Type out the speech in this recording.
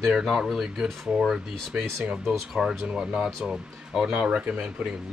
They're not really good for the spacing of those cards and whatnot, so I would not recommend putting